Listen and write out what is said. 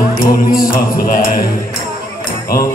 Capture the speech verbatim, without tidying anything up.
Door het zandbeleid.